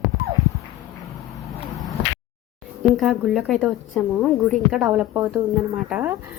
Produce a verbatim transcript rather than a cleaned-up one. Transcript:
ఇంకా గుళ్ళోకి అయితే వచ్చాము. గుడి ఇంకా డెవలప్ అవుతూ ఉందన్నమాట.